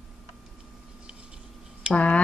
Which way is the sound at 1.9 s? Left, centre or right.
Left.